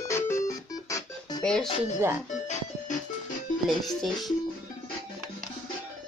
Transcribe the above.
Versus la PlayStation.